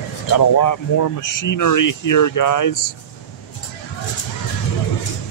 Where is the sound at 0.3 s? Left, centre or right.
Left.